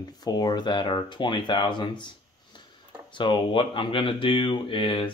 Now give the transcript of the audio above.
4 that are 20 thousandths. So what I'm going to do is